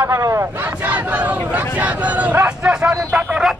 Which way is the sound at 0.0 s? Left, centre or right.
Right.